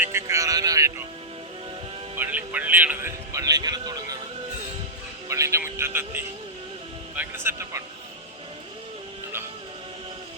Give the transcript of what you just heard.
കയറാനായിട്ടോ. പള്ളിയാണിത്. പള്ളി ഇങ്ങനെ തുടങ്ങാണ്. പള്ളിന്റെ മുറ്റത്തെത്തി. ഭയങ്കര സെറ്റപ്പാണ് കണ്ടോ.